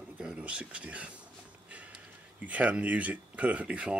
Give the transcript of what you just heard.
We'll go to a 60th. You can use it perfectly fine.